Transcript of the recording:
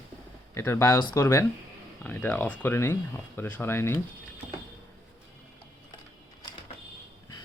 এটার বায়োস করবেন। আমি এটা অফ করে নিই, অফ করে সরাই নিই।